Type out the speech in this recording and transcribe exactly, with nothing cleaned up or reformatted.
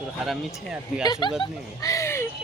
তোর হারামি ছে আর তুই আশীর্বাদ নিবি।